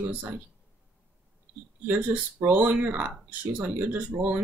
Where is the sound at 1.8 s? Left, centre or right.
Right.